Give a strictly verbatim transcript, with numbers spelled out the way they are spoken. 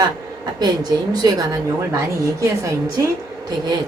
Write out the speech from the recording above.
앞에 이제 임수에 관한 용을 많이 얘기해서인지 되게.